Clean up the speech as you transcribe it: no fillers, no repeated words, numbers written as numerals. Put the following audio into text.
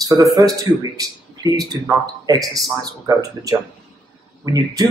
For the first 2 weeks, please do not exercise or go to the gym. When you do